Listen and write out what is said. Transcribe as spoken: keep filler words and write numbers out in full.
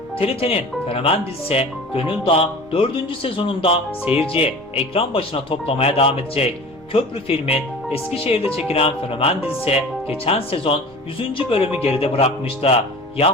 T R T'nin fenomen dizisi Gönül Dağı dördüncü sezonunda seyirciyi ekran başına toplamaya devam edecek. Köprü filmin Eskişehir'de çekilen fenomen dizisi geçen sezon yüzüncü bölümü geride bırakmıştı. Ya.